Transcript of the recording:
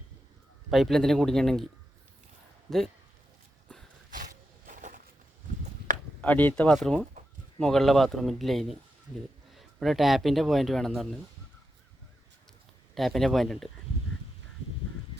പൈപ്പിലെന്തെങ്കിലും കുടുങ്ങിയിട്ടുണ്ടെങ്കിൽ. ഇത് അടിയത്തെ ബാത്റൂമും മുകളിലെ ബാത്റൂമിന്റെ ലൈന്. ഇത് ഇവിടെ ടാപ്പിന്റെ പോയിൻറ്റ് വേണമെന്ന് പറഞ്ഞു. ടാപ്പിന്റെ പോയിന്റ് ഉണ്ട്.